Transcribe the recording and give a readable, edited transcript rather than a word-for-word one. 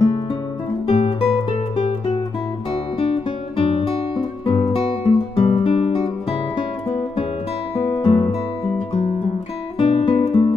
(no speech)